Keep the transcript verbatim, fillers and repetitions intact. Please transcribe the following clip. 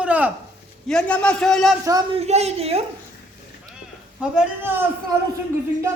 Yengeme söylem sana müjde edeyim. Haberini alsın, alırsın kızından.